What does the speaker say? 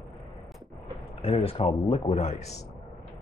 And it is called Liquid Ice.